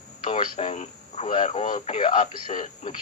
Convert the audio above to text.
Thorson, who had all appeared opposite.